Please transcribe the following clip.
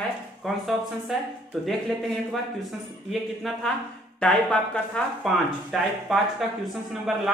है, कौन सा ऑप्शन है, तो देख लेते हैं एक बार। क्वेश्चन ये कितना था, टाइप आपका था 5, टाइप 5 का क्वेश्चन नंबर।